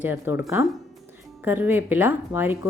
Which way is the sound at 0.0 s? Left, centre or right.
Centre.